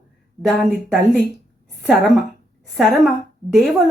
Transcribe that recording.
దాని తల్లి సరమ. సరమ.